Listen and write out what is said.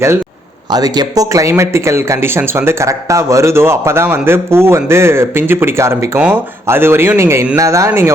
அதுக்கு எப்போ climatical conditions வந்து கரெக்டாக வருதோ அப்போ தான் வந்து பூ வந்து பிஞ்சு பிடிக்க ஆரம்பிக்கும். அது வரையும் நீங்கள் என்ன தான் நீங்கள்